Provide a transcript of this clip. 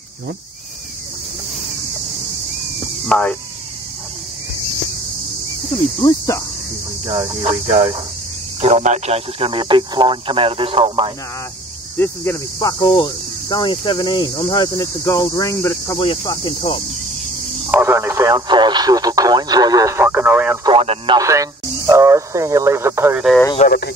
You on? Mate. Look at me blister. Here we go, here we go. Get on that, Jace. It's going to be a big flying come out of this hole, mate. Nah, this is going to be fuck all. It's only a 17. I'm hoping it's a gold ring, but it's probably a fucking top. I've only found 5 silver coins while you're fucking around finding nothing. Oh, I see you leave the poo there. You got to pick.